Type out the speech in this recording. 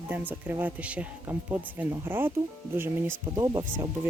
Йдемо закривати ще компот з винограду. Дуже мені сподобався.